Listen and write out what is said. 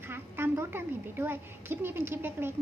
คะตามรู้ตามเห็นไปด้วย คลิปนี้เป็นคลิปเล็กๆ